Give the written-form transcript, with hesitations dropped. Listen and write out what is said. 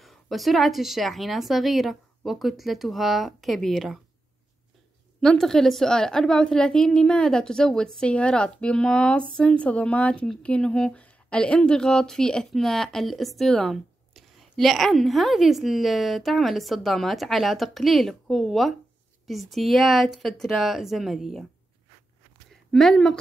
وسرعة الشاحنة صغيرة وكتلتها كبيرة. ننتقل للسؤال 34. لماذا تزود السيارات بماص صدمات يمكنه الانضغاط في أثناء الاصطدام؟ لأن هذه تعمل الصدامات على تقليل قوة بازدياد فترة زمنية. ما المقصود؟